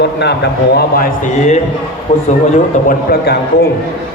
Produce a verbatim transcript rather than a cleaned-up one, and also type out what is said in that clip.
รดน้ำดำหัวบายสี ผู้สูงอายุตำบลพระกลางกุ้ง